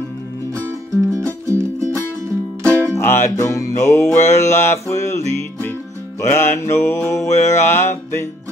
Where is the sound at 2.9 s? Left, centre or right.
Left.